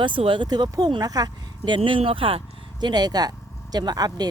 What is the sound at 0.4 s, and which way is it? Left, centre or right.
Speech, right.